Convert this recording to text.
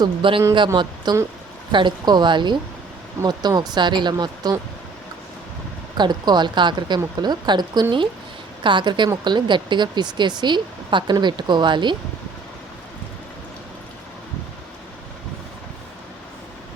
శుభ్రంగా మొత్తం కడుక్కోవాలి. మొత్తం ఒకసారి ఇలా మొత్తం కడుక్కోవాలి. కాకరకాయ ముక్కలు కడుక్కుని కాకరకాయ ముక్కల్ని గట్టిగా పిసికేసి పక్కన పెట్టుకోవాలి.